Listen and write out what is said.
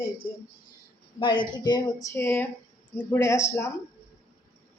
এই যে বাইরে থেকে হচ্ছে ঘুরে আসলাম।